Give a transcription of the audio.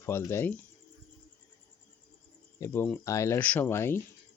ফল দেয় এবং আইলার সময়।